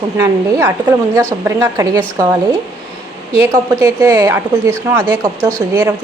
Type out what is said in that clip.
ఉంటున్నానండి. అటుకులు ముందుగా శుభ్రంగా కడిగేసుకోవాలి. ఏ కప్పుతో అయితే అటుకులు తీసుకున్నామో అదే కప్పుతో సుజీరవ.